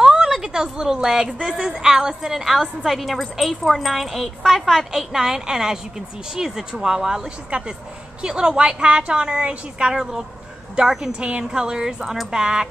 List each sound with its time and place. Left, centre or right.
0.0 s a sound: centre
1.0 s a woman's voice: centre
7.5 s speech: right
8.2 s a woman's voice: centre
9.8 s a woman's voice: centre